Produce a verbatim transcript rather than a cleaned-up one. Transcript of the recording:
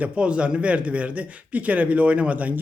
Pozlarını verdi verdi. Bir kere bile oynamadan.